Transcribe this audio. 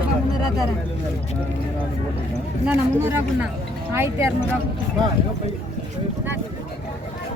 300 ரூவா தரேன். இந்தா, நான் 300 ரூவா கொடுண்ணா. 1200 ரூவா.